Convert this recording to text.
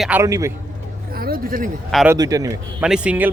আরও নিবে? আরো দুইটা নিবে। আরও দুইটা নিবে, মানে সিঙ্গেল।